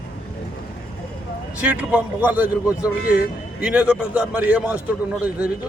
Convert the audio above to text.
సీట్లు పంపకాల దగ్గరికి వచ్చేటప్పటికి ఈయనేదో పెద్ద మరి ఏ మాస్తోటి ఉన్నాడో తెలీదు.